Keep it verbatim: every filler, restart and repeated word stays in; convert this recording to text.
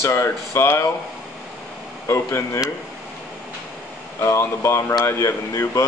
Start File, Open New. Uh, on the bottom right you have a new button.